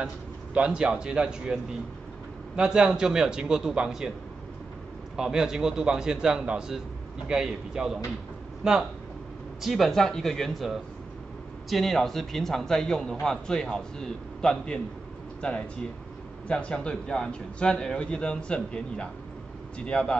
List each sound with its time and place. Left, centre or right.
0.6 s a man's voice: centre
5.1 s a man's voice: centre
9.6 s a man's voice: centre
16.4 s a man's voice: centre